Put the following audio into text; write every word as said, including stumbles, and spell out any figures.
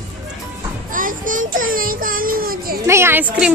Ice cream तो नहीं खानी मुझे। नहीं, आइसक्रीम।